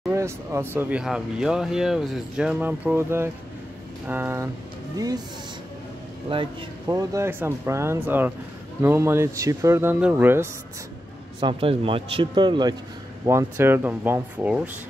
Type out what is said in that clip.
Rest also we have Jaah here, which is German product, and these like products and brands are normally cheaper than the rest, sometimes much cheaper, like 1/3 and 1/4.